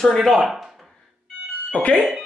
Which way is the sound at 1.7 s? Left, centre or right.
Left.